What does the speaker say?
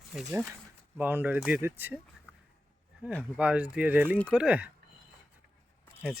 এই যে বাউন্ডারি দিয়ে দিচ্ছে, হ্যাঁ, বাঁশ দিয়ে রেলিং করে। এই যে।